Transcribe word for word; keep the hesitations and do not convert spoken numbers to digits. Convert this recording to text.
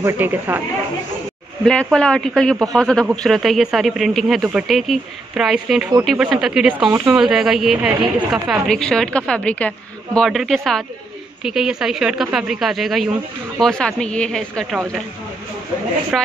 दुपट्टे के साथ। ब्लैक वाला आर्टिकल ये बहुत ज़्यादा खूबसूरत है। ये सारी प्रिंटिंग है दुपट्टे की। Price range forty percent तक की डिस्काउंट में मिल जाएगा। ये है जी इसका फैब्रिक, शर्ट का फैब्रिक है बॉर्डर के साथ, ठीक है। ये सारी शर्ट का फैब्रिक आ जाएगा यूँ, और साथ में ये है इसका ट्राउज़र।